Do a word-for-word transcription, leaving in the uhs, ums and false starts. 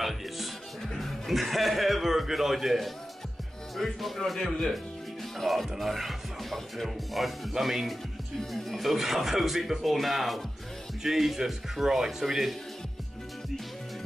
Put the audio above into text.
Challenges. Never a good idea. Whose fucking idea was this? Oh, I don't know. I feel. I, I mean, I feel, I feel sick before now. Jesus Christ. So we did.